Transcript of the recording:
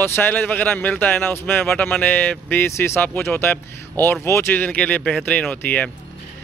Silage वगैरह मिलता है ना, उसमें vitamin A, B, C सब कुछ होता है और वो चीज़ इनके लिए बेहतरीन होती है।